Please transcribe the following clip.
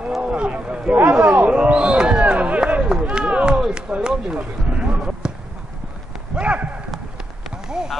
Brawo! Oj, spalony.